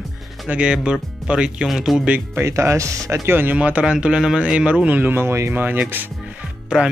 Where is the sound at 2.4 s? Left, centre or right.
Right.